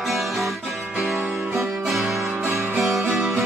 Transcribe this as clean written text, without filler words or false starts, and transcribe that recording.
(no speech)